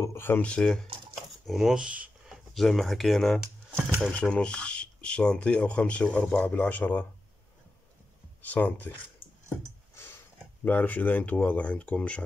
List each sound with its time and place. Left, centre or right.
0.1 s a sound: left
0.4 s speech: centre
1.4 s speech: centre
1.8 s a sound: centre
2.5 s speech: centre
4.1 s speech: centre
8.4 s speech: left
9.5 s a sound: left
10.6 s speech: left